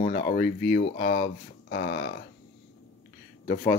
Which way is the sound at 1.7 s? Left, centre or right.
Left.